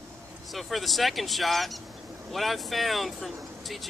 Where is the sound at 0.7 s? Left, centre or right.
Centre.